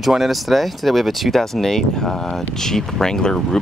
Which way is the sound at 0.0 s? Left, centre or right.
Centre.